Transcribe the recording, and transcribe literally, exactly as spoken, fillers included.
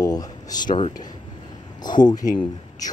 Start quoting.